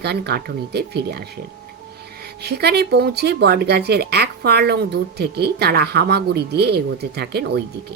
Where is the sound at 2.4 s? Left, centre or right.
Right.